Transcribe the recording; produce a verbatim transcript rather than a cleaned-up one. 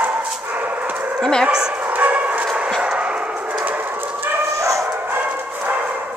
Hey, Max.